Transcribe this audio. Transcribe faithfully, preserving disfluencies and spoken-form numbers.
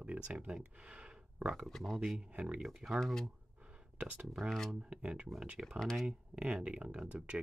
Be the same thing. Rocco Grimaldi, Henry Jokiharju, Dustin Brown, Andrew Mangiapane, and a Young Guns of Jake.